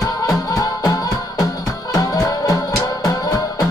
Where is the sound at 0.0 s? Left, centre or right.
Left.